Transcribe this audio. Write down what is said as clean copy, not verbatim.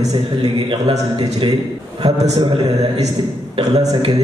Xilligii Ikhlaas la dhihi jiray, haddase waxaa la yihahdaa East Ikhlaas.